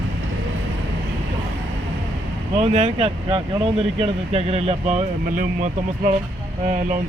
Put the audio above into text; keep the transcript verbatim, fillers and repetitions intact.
അപ്പോൾ ഞാൻ കാക്കനാട് വന്നിരിക്കുകയാണ് തൃക്കാക്കരയിൽ. അപ്പോൾ M L A Uma Thomas madam launch.